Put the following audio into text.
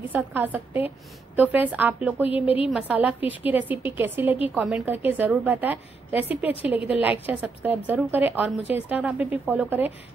के साथ खा सकते हैं। तो फ्रेंड्स, आप लोग को ये मेरी मसाला फिश की रेसिपी कैसी लगी कमेंट करके ज़रूर बताएं। रेसिपी अच्छी लगी तो like share subscribe ज़रूर करें और मुझे इंस्टाग्राम पे भी फॉलो करें।